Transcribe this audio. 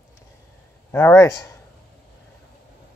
All right.